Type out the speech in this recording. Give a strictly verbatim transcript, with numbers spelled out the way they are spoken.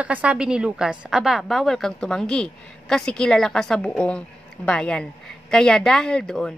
Pagkakasabi ni Lucas, aba, bawal kang tumanggi kasi kilala ka sa buong bayan. Kaya dahil doon,